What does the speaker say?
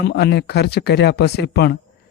અને ખર્ચ કર્યા પછી પણ.